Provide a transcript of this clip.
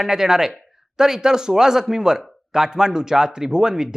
आणण्यात येणार आहे. तर इतर 16 जखमींवर काठमांडूच्या त्रिभुवन.